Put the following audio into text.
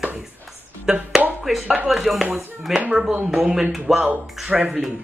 places. The fourth question, what was your most memorable moment while traveling?